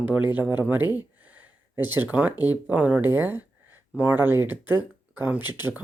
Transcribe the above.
வழியில் வர மாதிரி வச்சுருக்கான். இப்போ அவனுடைய மாடலை எடுத்து காமிச்சிட்ருக்கான்.